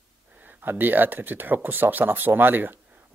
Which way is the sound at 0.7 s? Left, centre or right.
Right.